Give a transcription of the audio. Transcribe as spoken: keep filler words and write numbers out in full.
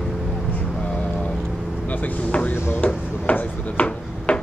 Uh, nothing to worry about for the life of the drone.